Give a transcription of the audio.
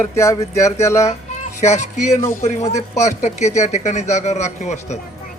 त्या विद्यार्थ्याला शासकीय नोकरीमध्ये 5% त्या ठिकाणी जागा राखीव असतात.